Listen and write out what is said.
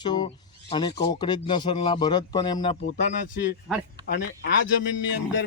અને કાંકરેજ નસલના બળદ પણ એમના પોતાના છે. અને આ જમીનની અંદર.